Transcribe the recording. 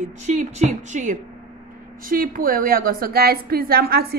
Cheap, cheap, cheap. Cheap way we are go. So guys, please, I'm asking.